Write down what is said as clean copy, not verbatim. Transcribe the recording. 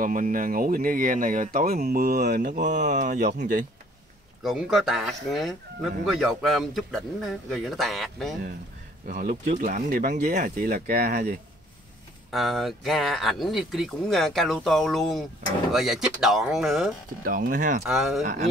Rồi mình ngủ trên cái ghe này rồi tối mưa nó có dột không chị? Cũng có tạt nữa, nó cũng có dột chút đỉnh đó, rồi nó tạt nữa. Rồi hồi lúc trước là ảnh đi bán vé hả chị, là ca hay gì? À, ca ảnh đi cũng ca lô tô luôn, rồi giờ chích đoạn nữa. Chích đoạn nữa ha.